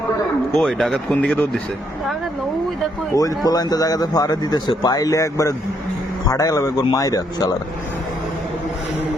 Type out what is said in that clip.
কই ডাকাত কোন দিকে দৌড় দিছে? ডাকাত না, ওই দেখো। ওই পোলাইন তো জায়গাতে ফাড়ে দিতেছে, পাইলে একবারে ফাটাই গেলাম একবার মাইরা শালার।